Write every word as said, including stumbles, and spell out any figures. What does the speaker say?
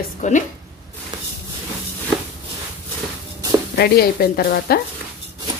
వేసుకొని రెడీ అయిపోయిన తర్వాత.